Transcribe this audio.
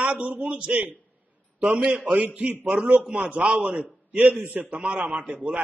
આ દુર્ગુણ છે. તમે અહીંથી પરલોકમાં જાઓ અને તે દિવસે તમારા માટે બોલાય.